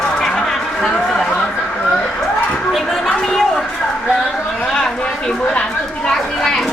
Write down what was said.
ทำสวยนะสวย ฝีมือน้องมิว เนี่ยฝีมือหลานสุดที่รักนี่แหละ